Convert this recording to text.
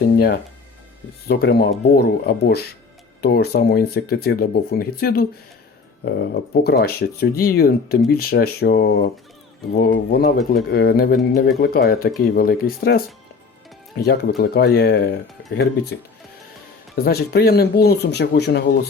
Зокрема бору або ж того ж самого інсектициду або фунгіциду, покращить цю дію, тим більше, що вона не викликає такий великий стрес, як викликає гербіцид. Значить, приємним бонусом ще хочу наголосити.